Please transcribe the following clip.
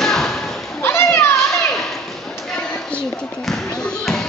J'ai.